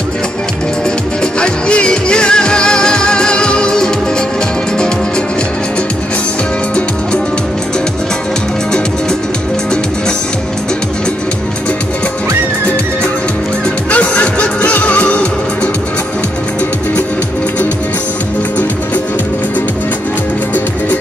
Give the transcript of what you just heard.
Ay, niña. No te encuentro.